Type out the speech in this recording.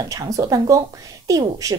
场所办公。第五是。